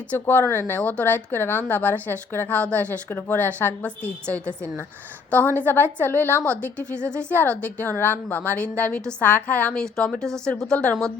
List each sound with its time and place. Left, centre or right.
0.1 s a woman's voice: left
10.0 s a woman's voice: centre